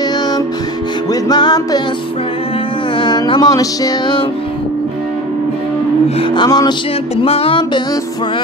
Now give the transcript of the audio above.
With my best friend. I'm on a ship. I'm on a ship with my best friend.